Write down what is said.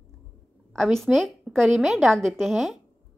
अब इसमें करी में डाल देते हैं।